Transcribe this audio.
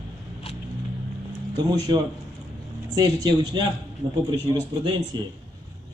Тому що цей життєвий шлях на поприщі юриспруденції.